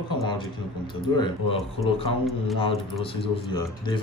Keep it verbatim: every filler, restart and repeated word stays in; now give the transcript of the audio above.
Colocar um áudio aqui no computador. Vou colocar um, um áudio pra vocês ouvir, ó.